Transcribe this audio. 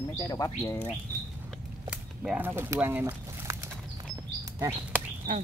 Mấy trái đậu bắp về bẻ nấu canh chua ăn em ha. Ừ.